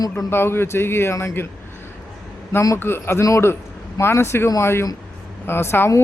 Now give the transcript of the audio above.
ബുദ്ധിമുട്ടുണ്ടാവുകയോ ചെയ്യുകയാണെങ്കിൽ നമുക്ക് അതിനോട് മാനസികമായും.